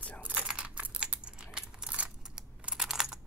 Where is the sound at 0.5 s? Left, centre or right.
Centre.